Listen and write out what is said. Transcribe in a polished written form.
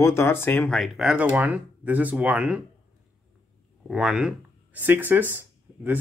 Both are same height. Where the 1? This is 1, 1, 6 is, this.